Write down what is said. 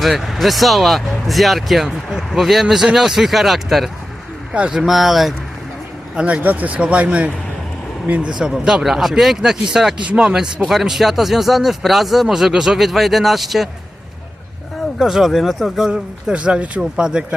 Wesoła z Jarkiem, bo wiemy, że miał swój charakter. Każdy ma, ale anegdoty schowajmy między sobą. Dobra, a piękna historia, jakiś moment z Pucharem Świata związany w Pradze, może Gorzowie 2.11? A w Gorzowie, no to Gorzów też zaliczył upadek.